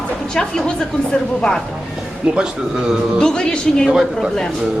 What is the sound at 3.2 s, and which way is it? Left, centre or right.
Speech, centre.